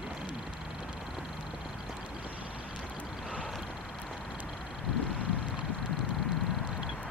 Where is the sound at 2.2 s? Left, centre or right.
Right.